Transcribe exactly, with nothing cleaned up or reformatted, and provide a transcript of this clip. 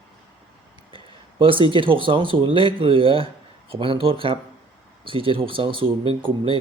เปิด สี่ เจ็ด หก สอง ศูนย์ เลขเหลือ ขอประทานโทษครับ สี่ เจ็ด หก สอง ศูนย์ เป็นกลุ่มเลข